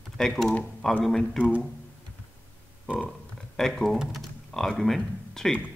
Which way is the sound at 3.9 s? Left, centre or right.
Centre.